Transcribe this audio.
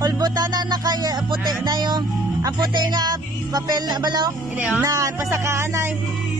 Ulbutan na kay puti na yo. Ang puti nga papel na balaw. Na pasakaan ay.